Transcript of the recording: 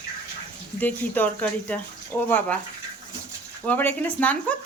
দেখি তরকারিটা। ও বাবা, ও আবার এখানে স্নান করছে।